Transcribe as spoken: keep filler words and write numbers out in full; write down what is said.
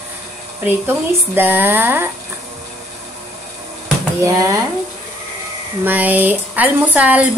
Pritong isda. Ayan. May almusal.